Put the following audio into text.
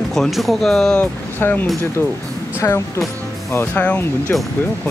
건축허가 사용 문제도 사용 문제 없고요.